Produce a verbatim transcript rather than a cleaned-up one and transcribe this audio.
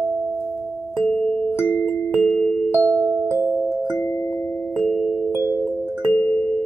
(no speech)